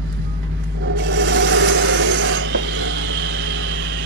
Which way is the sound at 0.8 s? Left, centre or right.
Right.